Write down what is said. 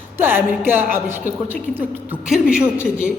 তো আমেরিকা আবিষ্কার করছে, কিন্তু একটু দুঃখের বিষয় হচ্ছে যে